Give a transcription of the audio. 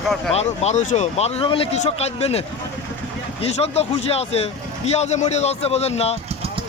1200 1200 বলে কৃষক কাটবে না, কৃষক তো খুশি আছে, পেঁয়াজে মরে যাচ্ছে বোঝেন না।